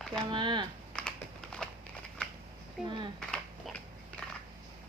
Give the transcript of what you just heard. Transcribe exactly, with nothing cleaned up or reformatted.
แกมา มา